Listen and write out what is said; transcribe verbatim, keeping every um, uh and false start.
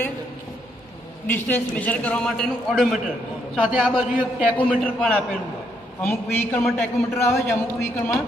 Distance major કરવા માટેનું odometer, સાથે આ બાજુ એક ટેકોમીટર પણ આપેલું હોય. અમુક વ્હીકલમાં ટેકોમીટર આવે છે, અમુક વ્હીકલમાં.